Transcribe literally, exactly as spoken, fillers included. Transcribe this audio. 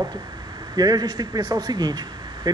E aí a gente tem que pensar o seguinte.